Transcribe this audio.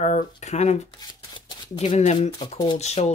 Are kind of giving them a cold shoulder.